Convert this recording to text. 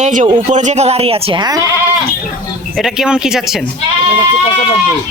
এই যে উপরে যেটা দাঁড়িয়ে আছে, হ্যাঁ, এটা কেমন কি চাচ্ছেন?